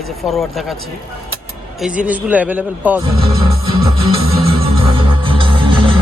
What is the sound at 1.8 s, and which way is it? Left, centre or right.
Speech, centre.